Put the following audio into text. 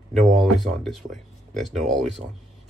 No always on display. There's no always on.